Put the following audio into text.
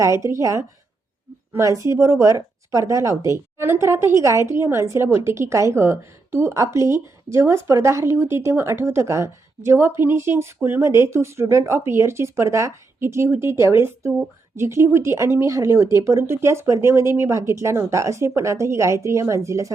गायत्री ह्या मानसीबरोबर स्पर्धा लावते. त्यानंतर आता ही गायत्री या मानसीला बोलते की काय गं, तू आपली जेव्हा स्पर्धा हरली होती तेव्हा आठवतं का, जेव्हा फिनिशिंग स्कूलमध्ये तू स्टुडंट ऑफ इयरची स्पर्धा घेतली होती त्यावेळेस तू जिंकली होती आणि मी हरले होते, परंतु त्या स्पर्धेमध्ये मी भाग घेतला नव्हता, असे पण आता ही गायत्री या मानसीला.